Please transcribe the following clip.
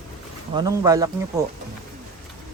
Anong balak niyo po?